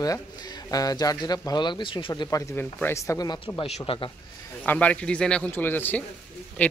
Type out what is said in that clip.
ভাইয়া। যার যেটা ভালো লাগবে স্ক্রিনশট দিয়ে পাঠিয়ে দেবেন। প্রাইস থাকবে মাত্র 2200 টাকা। আমরা আরেকটি ডিজাইন এখন চলে যাচ্ছি।